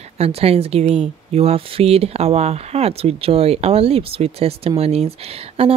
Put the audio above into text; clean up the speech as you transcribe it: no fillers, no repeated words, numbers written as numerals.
and thanksgiving. You have filled our hearts with joy, our lips with testimonies, and